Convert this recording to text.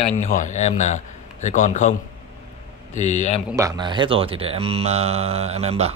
Anh hỏi em là thế còn không, thì em cũng bảo là hết rồi, thì để em bảo.